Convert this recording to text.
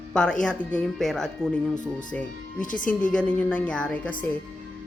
Para ihatid niya yung pera at kunin yung susi. Which is hindi ganun yung nangyari kasi.